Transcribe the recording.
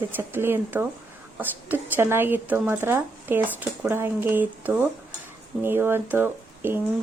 ಚಕ್ಲಿ ಅಂತೂ ಅಷ್ಟು ಚೆನ್ನಾಗಿತ್ತು ಮಾತ್ರ, ಟೇಸ್ಟ್ ಕೂಡ ಹಾಗೆ ಇತ್ತು. ನೀವಂತೂ ಹೆಂಗೆ.